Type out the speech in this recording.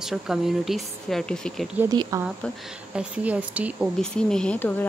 Community certificate. यदि आप SC ST OBC में हैं तो फिर।